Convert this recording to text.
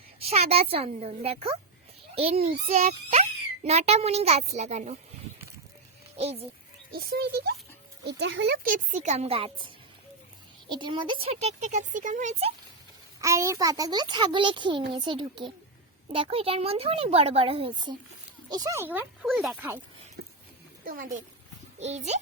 সাদা চন্দন। দেখো, এর নিচে একটা নটামণি গাছ লাগানো। এই যে এসো এদিকে, এটা হলো ক্যাপসিকাম গাছ। এটার মধ্যে ছোট্ট একটা ক্যাপসিকাম হয়েছে, আর এর পাতাগুলো ছাগলে খেয়ে নিয়েছে ঢুকে। দেখো, এটার মধ্যে অনেক বড় বড় হয়েছে। এসো একবার ফুল দেখাই তোমাদের। এই যে।